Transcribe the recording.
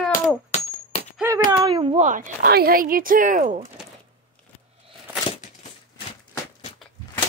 Hate me all you want. I hate you too.